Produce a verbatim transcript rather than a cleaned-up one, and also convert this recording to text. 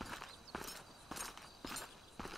(no speech)